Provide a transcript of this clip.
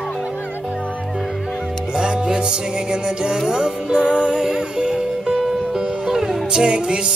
Blackbird singing in the dead of night. Take these.